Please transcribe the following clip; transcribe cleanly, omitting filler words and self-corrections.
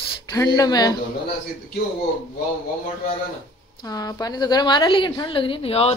ठंड में। धो लो ना सीधे। क्यों वो वार्म वाटर आ रहा है ना? हाँ, पानी तो गर्म आ रहा है, लेकिन ठंड लग रही है ना यार।